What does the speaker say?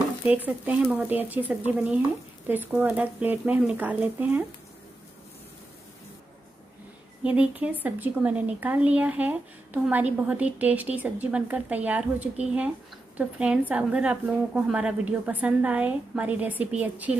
देख सकते हैं बहुत ही अच्छी सब्जी बनी है। तो इसको अलग प्लेट में हम निकाल लेते हैं। ये देखिए सब्जी को मैंने निकाल लिया है। तो हमारी बहुत ही टेस्टी सब्जी बनकर तैयार हो चुकी है। तो फ्रेंड्स, अगर आप लोगों को हमारा वीडियो पसंद आए, हमारी रेसिपी अच्छी